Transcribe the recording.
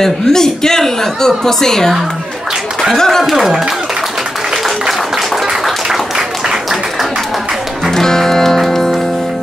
Mikael upp på scen. En varm applåd.